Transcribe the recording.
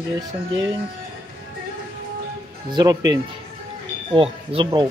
9, 9, 0, 5. O, Zubrowka.